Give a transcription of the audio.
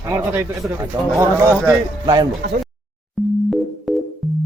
আমার কথা এতটুকু। লাইন।